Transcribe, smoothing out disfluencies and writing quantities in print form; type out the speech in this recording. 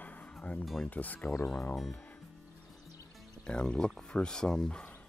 I'm going to scout around and look for some